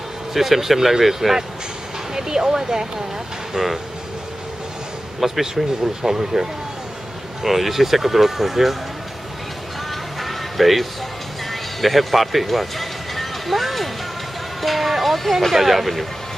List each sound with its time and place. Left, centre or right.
0.3 s speech: centre
3.5 s speech: centre
5.2 s speech: centre
7.4 s speech: centre
10.2 s music: centre
11.8 s speech: centre
14.6 s music: centre
15.5 s speech: centre